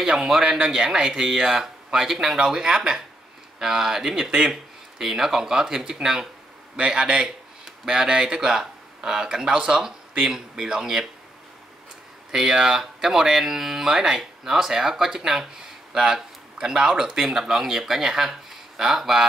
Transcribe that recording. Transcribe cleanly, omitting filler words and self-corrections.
Cái dòng model đơn giản này thì ngoài chức năng đo huyết áp nè, đếm nhịp tim thì nó còn có thêm chức năng PAD. PAD tức là cảnh báo sớm tim bị loạn nhịp. Thì cái model mới này nó sẽ có chức năng là cảnh báo được tim đập loạn nhịp cả nhà ha. Đó, và.